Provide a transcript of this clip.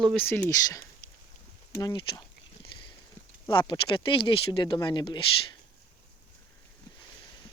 Веселіше. Ну нічого. Лапочка, ти йди сюди до мене ближче.